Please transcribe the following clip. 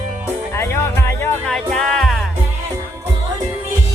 โยกหน่อยโยกหน่อยจ้า